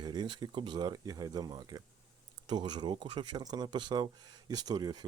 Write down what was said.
Чигиринський кобзар і гайдамаки. Того ж року Шевченко написав «Історію.